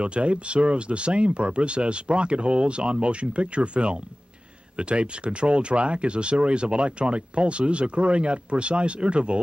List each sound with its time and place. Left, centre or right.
0.0 s speech: right